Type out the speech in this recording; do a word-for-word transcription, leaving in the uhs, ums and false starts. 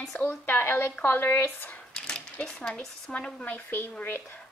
Ulta L A Colors. This one, this is one of my favorite.